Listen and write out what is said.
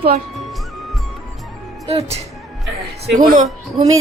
পর উঠ, ঘুমো, ঘুমিয়ে।